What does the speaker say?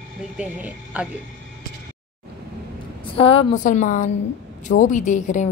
मिलते हैं आगे। सब मुसलमान जो भी देख रहे हैं।